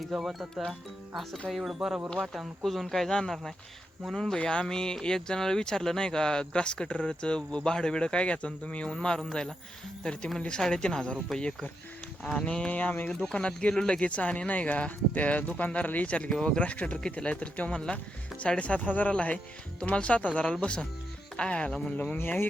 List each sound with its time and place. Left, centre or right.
0.1 s speech: centre
1.5 s speech: centre
2.6 s speech: centre
4.1 s speech: centre
12.2 s speech: centre
12.5 s speech: left
13.1 s speech: centre
14.0 s speech: left; by 17.9 s centre
17.9 s speech: left
18.9 s speech: left
22.2 s speech: left